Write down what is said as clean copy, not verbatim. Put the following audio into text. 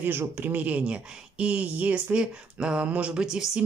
Вижу примирение. И если, может быть, и в семье.